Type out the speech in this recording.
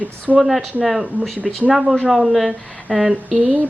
Być słoneczny, musi być nawożony i